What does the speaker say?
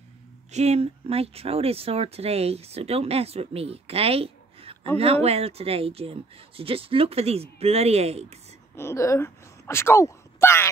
Jim, my throat is sore today, so don't mess with me, okay? I'm not well today, Jim. So just look for these bloody eggs. Okay. Let's go. Find.